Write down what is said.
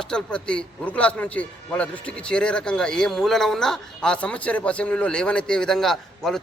Hostel ప్రతి గురుకులాస్ నుంచి వాళ్ళ దృష్టికి చేరే రకంగా ఏ మూలన ఉన్నా ఆ సమస్య రేపు అసెంబ్లీలో లేవనెత్తే విధంగా వాళ్ళు.